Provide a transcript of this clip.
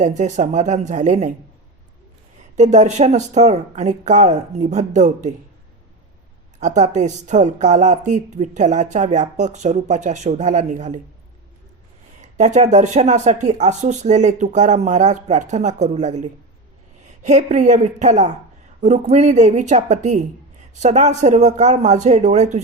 त्यांचे समाधान झाले नाही. ते दर्शनस्थळ आणि काळ निबद्ध होते. आता ते स्थल कालातीत विठ्ठलाच्या व्यापक स्वरूपाच्या शोधाला निघाले. त्याच्या दर्शनासाठी आसुसलेले तुकाराम महाराज प्रार्थना करू लागले. हे प्रिय विठ्ठला, रुक्मिणी देवीच्या पती, सदा सर्व काळ माझे डोळे तुझ्या.